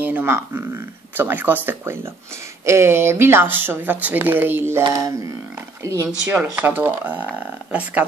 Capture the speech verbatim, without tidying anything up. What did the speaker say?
Ma mm, insomma il costo è quello. E vi lascio, vi faccio vedere il, l'inci, ho lasciato eh, la scatola.